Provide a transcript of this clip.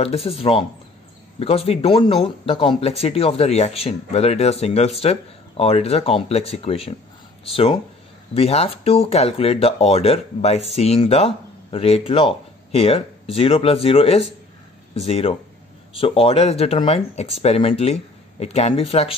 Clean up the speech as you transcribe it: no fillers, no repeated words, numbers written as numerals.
But this is wrong because we don't know the complexity of the reaction, whether it is a single step or it is a complex equation. So we have to calculate the order by seeing the rate law. Here 0 plus 0 is 0. So order is determined experimentally. It can be fractional.